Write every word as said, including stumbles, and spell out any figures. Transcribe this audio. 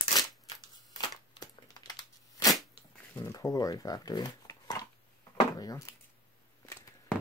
From the Polaroid factory. There we go.